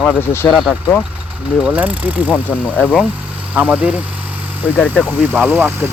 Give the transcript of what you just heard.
বাংলাদেশের সেরা tractor new Holland TT 55 এবং আমাদের ওই গাড়িটা খুবই ভালো। আজকে।